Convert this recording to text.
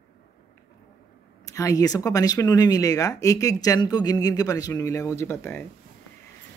हाँ, ये सब का पनिशमेंट उन्हें मिलेगा, एक एक जन को गिन गिन के पनिशमेंट मिलेगा, मुझे पता है।